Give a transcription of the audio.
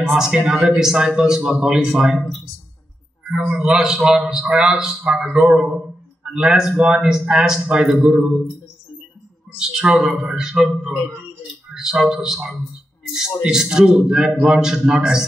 Asking other disciples who are qualified. And unless one is asked by the Guru, Unless one is asked by the Guru, it's true that they shouldn't accept disciples. It's true that one should not accept.